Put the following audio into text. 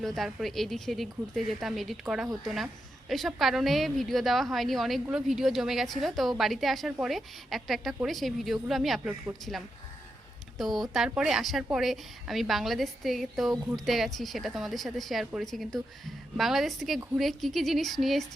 তারপরে এদিক সেদিক ঘুরতে যেতাম, এডিট করা হতো না, এসব কারণে ভিডিও দেওয়া হয়নি। অনেকগুলো ভিডিও জমে গেছিলো, তো বাড়িতে আসার পরে একটা একটা করে সেই ভিডিওগুলো আমি আপলোড করছিলাম। তো তারপরে আসার পরে আমি বাংলাদেশ থেকে তো ঘুরতে গেছি, সেটা তোমাদের সাথে শেয়ার করেছি, কিন্তু বাংলাদেশ থেকে ঘুরে কী কী জিনিস নিয়ে এসেছি।